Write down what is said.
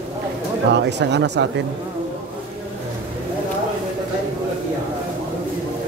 Isang ano sa atin.